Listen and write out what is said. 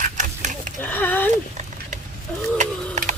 Bukan.